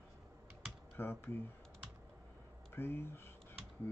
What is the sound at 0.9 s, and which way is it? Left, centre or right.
Speech, left.